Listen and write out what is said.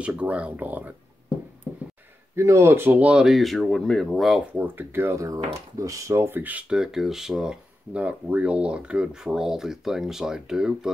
A ground on it. You know, it's a lot easier when me and Ralph work together. This selfie stick is not real good for all the things I do, but